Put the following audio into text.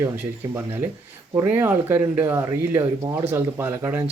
ശരിക്കും പറഞ്ഞാൽ കുറേ ആൾക്കാരുണ്ട്, അറിയില്ല. ഒരുപാട് സ്ഥലത്ത് പാലക്കാട്.